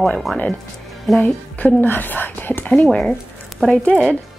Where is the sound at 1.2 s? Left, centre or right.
Left.